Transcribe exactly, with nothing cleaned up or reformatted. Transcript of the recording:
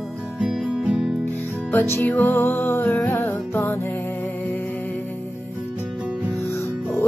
But she wore a bonnet.